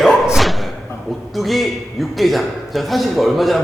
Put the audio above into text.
네. 오뚜기 육개장. 제가 사실 이거 얼마 전에.